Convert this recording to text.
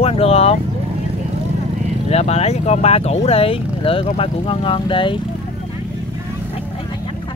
Ăn được không? Là bà lấy cho con ba củ đi, lựa con ba củ ngon ngon đi.